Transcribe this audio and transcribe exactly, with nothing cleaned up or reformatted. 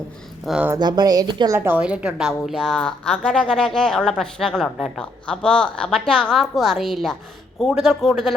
നമ്മൾ എനിക്കുള്ള ടോയ്ലറ്റ് ഉണ്ടാവില്ല. അങ്ങനെ അങ്ങനെയൊക്കെ ഉള്ള പ്രശ്നങ്ങളുണ്ട് കേട്ടോ. അപ്പോൾ മറ്റാർക്കും അറിയില്ല. കൂടുതൽ കൂടുതൽ.